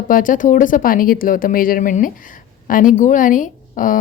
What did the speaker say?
कपाच्या थोडंसं पाणी घेतलं होतं मेजरमेंटने आणि गूळ आणि